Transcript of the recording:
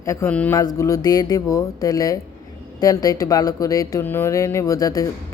এখন মাছগুলো দিয়ে দেব। তেলটা একটু ভালো করে একটু নড়ে নেব যাতে।